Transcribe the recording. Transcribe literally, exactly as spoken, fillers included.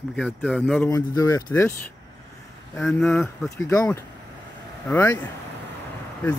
We got uh, another one to do after this, and uh, let's get going. All right. Here's